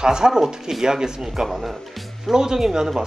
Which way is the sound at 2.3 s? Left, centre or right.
Centre.